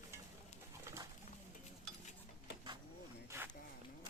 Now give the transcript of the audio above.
โอ้ไหนจะกล้านะ